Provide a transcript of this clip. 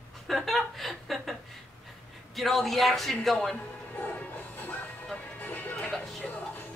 Get all the action going. Okay, I got shit.